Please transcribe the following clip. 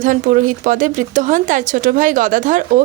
প্রধান পুরোহিত পদে বৃত্ত হন তার ছোট ভাই গদাধর ও।